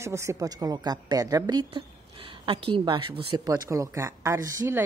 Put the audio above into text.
Você pode colocar pedra brita. Aqui embaixo você pode colocar argila.